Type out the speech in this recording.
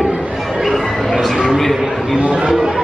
Has a career that will be.